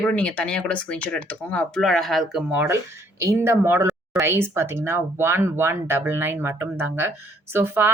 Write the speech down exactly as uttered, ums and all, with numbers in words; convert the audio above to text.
கூட நீங்கள் தனியாக கூட ஸ்க்ரீன்ஷாட் எடுத்துக்கோங்க. அவ்வளோ அழகாக இருக்குது மாடல். இந்த மாடல் ப்ரைஸ் பார்த்தீங்கன்னா one one double nine மட்டும் தாங்க. ஸோ ஃபா.